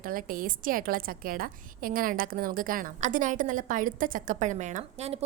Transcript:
Tasty ആയിട്ടുള്ള ചക്കയട എങ്ങനെ ഉണ്ടാക്കുന്നത് നമുക്ക് കാണാം. അതിനായിട്ട് നല്ല പഴുത്ത ചക്കപ്പഴം വേണം. ഞാനിപ്പോൾ